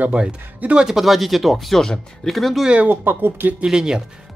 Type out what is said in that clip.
И давайте подводить итог. Все же, рекомендую я его к покупке или нет.